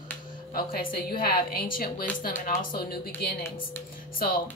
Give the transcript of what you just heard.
Okay, so you have ancient wisdom and also new beginnings. So